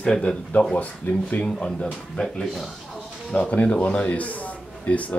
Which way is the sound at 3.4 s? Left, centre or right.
Left.